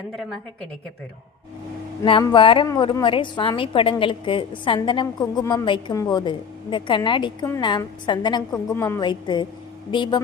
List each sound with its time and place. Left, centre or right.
2.0 s a woman's voice: left